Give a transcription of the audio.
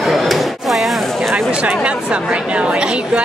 That's why I wish I had some right now. I need glasses.